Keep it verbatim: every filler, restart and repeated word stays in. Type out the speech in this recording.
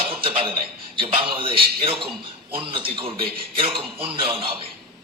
করতে পারে নাই যে বাংলাদেশ এরকম উন্নতি করবে, এরকম উন্নয়ন হবে।